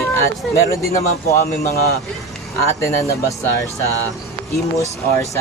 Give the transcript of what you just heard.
At meron din naman po kami mga aatenan na bazaar sa Imus or sa